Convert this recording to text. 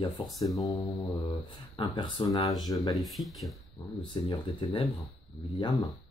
Il y a forcément un personnage maléfique, hein, le Seigneur des Ténèbres, William.